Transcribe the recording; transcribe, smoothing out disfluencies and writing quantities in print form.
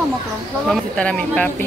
Vamos a visitar a mi papi.